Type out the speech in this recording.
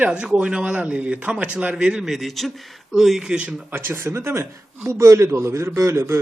Birazcık oynamalarla ilgili tam açılar verilmediği için I2 ışının açısını, değil mi? Bu böyle de olabilir. Böyle böyle.